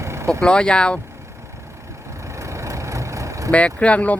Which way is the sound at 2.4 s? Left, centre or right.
Right.